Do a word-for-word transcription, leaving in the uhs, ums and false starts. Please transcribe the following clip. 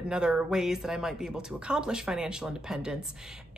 And other ways that I might be able to accomplish financial independence.